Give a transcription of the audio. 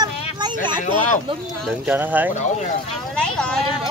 Đừng cho nó thấy. Lấy rồi.